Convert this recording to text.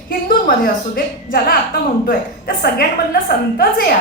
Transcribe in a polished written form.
हिंदूंमध्ये असू देत, ज्याला आत्ता म्हणतोय त्या सगळ्यांमधलं संत जे.